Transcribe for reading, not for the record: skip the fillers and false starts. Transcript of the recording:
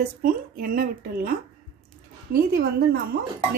Spoon எண்ணெய் விட்டுடலாம். மீதி வந்து நாம்